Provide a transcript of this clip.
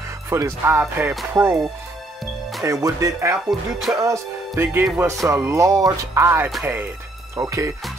For this iPad Pro. And what did Apple do to us? They gave us a large iPad, okay?